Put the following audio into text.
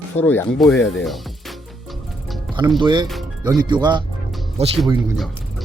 서로 양보해야 돼요. 관음도의 연익교가 멋있게 보이는군요.